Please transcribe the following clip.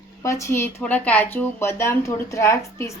પછી થોડા કાજુ, બદામ, થોડું દ્રાક્ષ.